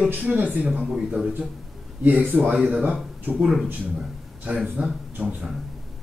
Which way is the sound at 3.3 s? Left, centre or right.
Centre.